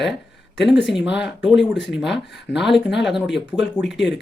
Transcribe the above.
Telugu cinema, Tollywood cinema நாளுக்கு நாள் அதனுடைய புகழ் கூடிக்கிட்டே இருக்கு.